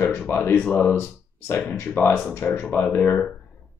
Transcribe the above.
Traders will buy these lows. Second entry buy, some traders will buy there.